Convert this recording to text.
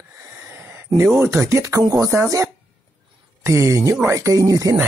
Nếu thời tiết không có giá rét thì những loại cây như thế này.